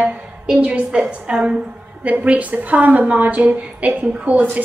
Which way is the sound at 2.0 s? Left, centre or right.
Right.